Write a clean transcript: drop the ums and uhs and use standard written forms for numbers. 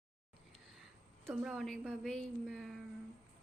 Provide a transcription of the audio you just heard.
তোমরা অনেকভাবেই।